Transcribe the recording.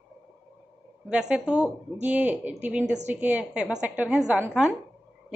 वैसे तो ये टीवी इंडस्ट्री के फेमस एक्टर हैं जान खान।